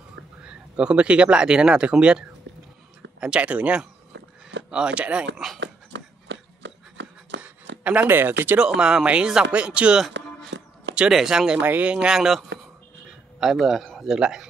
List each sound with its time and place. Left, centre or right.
0.4 s speech: centre
5.4 s speech: centre
7.4 s a sound: right
8.1 s speech: right
8.5 s speech: centre
11.1 s speech: centre
11.6 s speech: right